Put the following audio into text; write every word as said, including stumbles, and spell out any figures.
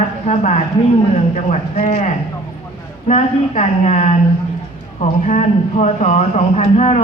ดพระบาทมิ่งเมืองจังหวัดแพร่ หน้าที่การงาน ของท่าน พศ สองพันห้าร้อย